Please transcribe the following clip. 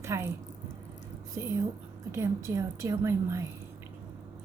ไทย ซีอิ๊วกระเทียมเจียว เจียวใหม่ๆ